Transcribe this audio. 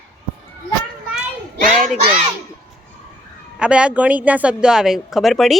Very good. આ બધા ગણિતના શબ્દો આવે, ખબર પડી?